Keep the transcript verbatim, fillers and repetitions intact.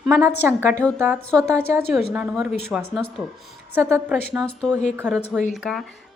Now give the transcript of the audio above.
मनात शंका ठेवतात, स्वतःच्याच योजनांवर विश्वास नसतो. सतत प्रश्न असतो, हे खरंच होईल का?